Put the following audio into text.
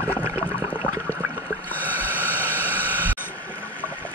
(no speech)